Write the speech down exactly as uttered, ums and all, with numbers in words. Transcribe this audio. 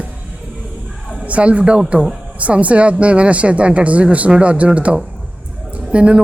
Self doubt, సంశయాత్మ వినశ్యతి అంటాడు శ్రీకృష్ణుడు అర్జునుడితో. నిన్ను.